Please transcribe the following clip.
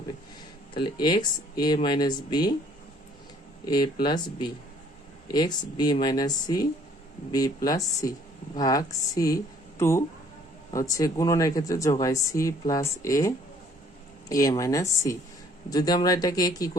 তাহলে X A minus B A plus B, X B minus C B plus C ভাগ C two হচ্ছে গুণনের ক্ষেত্রে যোগ হয় C plus A A minus C। যদি আমরা এটাকে কি